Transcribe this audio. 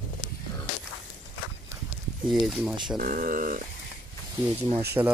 ये जी माशाल्लाह, ये जी माशाल्लाह।